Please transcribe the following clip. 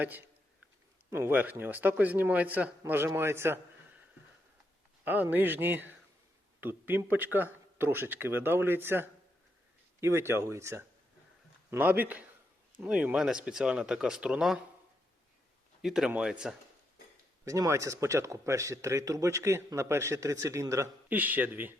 Ну, верхній ось так ось знімається, нажимається. А нижній тут пімпочка, трошечки видавлюється і витягується. Набік. Ну і в мене спеціальна така струна, і тримається. Знімаються спочатку перші три трубочки на перші три циліндра і ще дві.